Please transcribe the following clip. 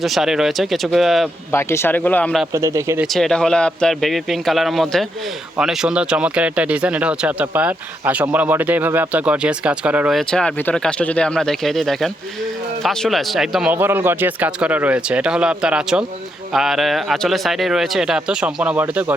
কিছু শাড়ি রয়েছে, কিছু বাকি শাড়িগুলো আমরা আপনাদের দেখিয়ে দিচ্ছি। এটা হলো আপনার বেবি পিঙ্ক কালারের মধ্যে অনেক সুন্দর চমৎকার একটা ডিজাইন। এটা হচ্ছে আপনার পার, আর সম্পূর্ণ বডিতে এইভাবে আপনার গর্জিয়াস কাজ করা রয়েছে। আর ভিতরে কাজটা যদি আমরা দেখিয়ে দিই, দেখেন first to last একদম ওভারঅল গর্জিয়াস কাজ করা রয়েছে। এটা হলো আপনার আঁচল, আর আঁচলের সাইডে রয়েছে এটা আপনার সম্পূর্ণ বডিতে।